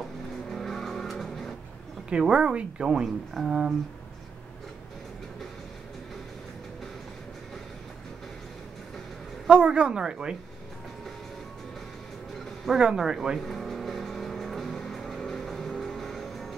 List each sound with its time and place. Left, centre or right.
0.5 s vehicle: centre
2.3 s speech: right
3.0 s speech: centre
9.5 s speech: centre
12.7 s speech: centre
13.4 s music: centre